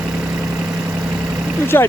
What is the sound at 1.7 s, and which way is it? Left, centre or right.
Speech, left.